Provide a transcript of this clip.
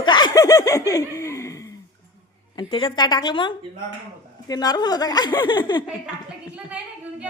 आणि त्याच्यात काय टाकलं मग? ते नॉर्मल होता. ते नॉर्मल होता का? काही टाकलं गिकलं नाही ना, घेऊन.